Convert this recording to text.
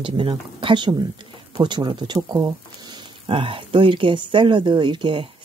주면은 칼슘 보충으로도 좋고, 또 이렇게 샐러드 이렇게.